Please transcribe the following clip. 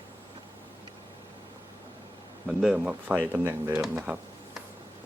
เหมือนเดิมครับไฟตำแหน่งเดิมนะครับ